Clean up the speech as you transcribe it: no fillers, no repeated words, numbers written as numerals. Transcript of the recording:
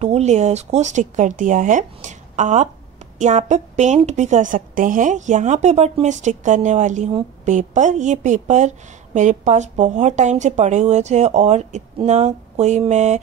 2 layers को stick कर दिया है। आप यहाँ पे पेंट भी कर सकते हैं यहाँ पे, बट मैं स्टिक करने वाली हूँ पेपर। ये पेपर मेरे पास बहुत टाइम से पड़े हुए थे और इतना कोई मैं